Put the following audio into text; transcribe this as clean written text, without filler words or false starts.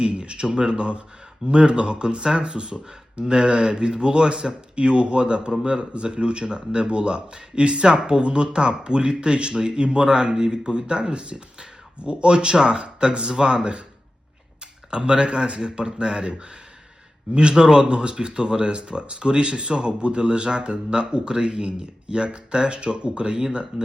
Що мирного консенсусу не відбулося і угода про мир заключена не була. І вся повнота політичної і моральної відповідальності в очах так званих американських партнерів, міжнародного співтовариства, скоріше всього, буде лежати на Україні, як те, що Україна не